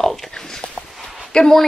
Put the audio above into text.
Good morning.